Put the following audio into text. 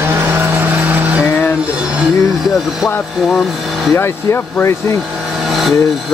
And used as a platform. The ICF bracing is